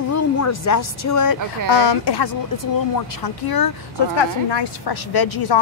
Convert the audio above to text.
A little more zest to it. Okay. It's a little more chunkier, so it's got some nice fresh veggies on.